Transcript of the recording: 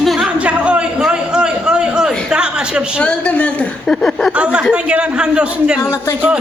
Ancak oy oy oy oy oy. Daha başka bir şey. Öldüm öldüm. Allah'tan gelen hamdolsun demiyor. Allah'tan gelen.